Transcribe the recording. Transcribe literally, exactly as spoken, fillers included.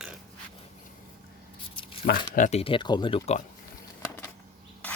มานาตี test คมให้ดูก่อน